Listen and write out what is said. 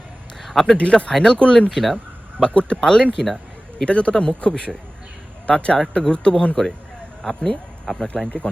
আপনি ডিলটা ফাইনাল করলেন কিনা বা করতে পারলেন কিনা, এটা যতটা মুখ্য বিষয়, তার চেয়ে আরেকটা গুরুত্ব বহন করে আপনি আপনার ক্লায়েন্টকে।